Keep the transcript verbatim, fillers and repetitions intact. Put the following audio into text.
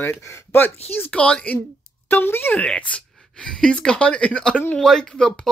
It, but he's gone and deleted it. He's gone and unlike the